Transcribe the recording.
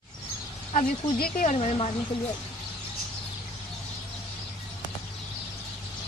अब ये कूदेगी और हमें मारने के लिए आएगी।